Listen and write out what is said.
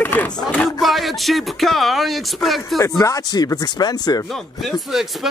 You buy a cheap car, you expect it. It's not cheap, it's expensive. No, this is expensive.